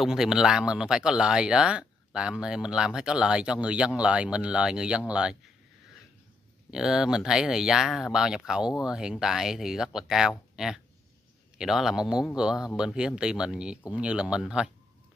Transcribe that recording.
Chung thì mình làm mình phải có lời đó, làm thì mình làm phải có lời cho người dân lời, mình lời, người dân lời. Chứ mình thấy thì giá bao nhập khẩu hiện tại thì rất là cao nha. Thì đó là mong muốn của bên phía công ty mình cũng như là mình thôi.